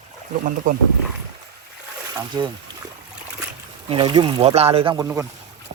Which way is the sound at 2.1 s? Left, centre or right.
Centre.